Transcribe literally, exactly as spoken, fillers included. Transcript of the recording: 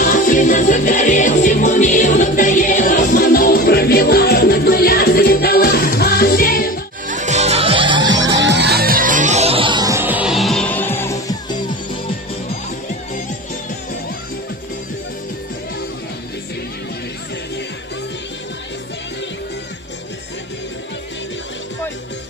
Маслина загорел, всему миру надоел, обманул, провела, нагуляться не дала.